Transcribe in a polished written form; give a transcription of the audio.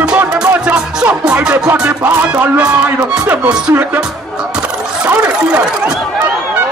Burn the butter. Some boy they on the borderline. Them no straight them. Sound it here.